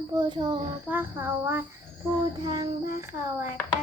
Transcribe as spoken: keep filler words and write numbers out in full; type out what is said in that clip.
พุทโธภะคะวะพุทธังภะคะวะ